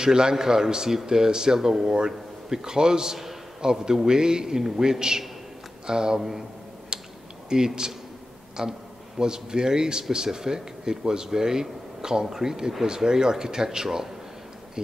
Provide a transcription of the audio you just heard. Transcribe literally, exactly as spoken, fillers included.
Sri Lanka received the Silver Award because of the way in which um, it um, was very specific, it was very concrete, it was very architectural.